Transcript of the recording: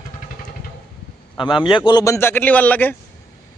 આમ એક ઓલું બનતા કેટલી વાર લાગે?